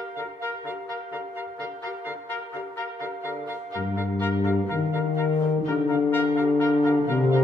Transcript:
(no speech)